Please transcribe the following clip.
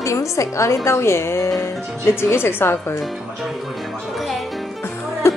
點食啊？呢兜嘢你自己食晒佢。 OK。